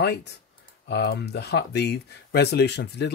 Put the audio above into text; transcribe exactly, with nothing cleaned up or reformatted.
Height, um, the, the resolution of the little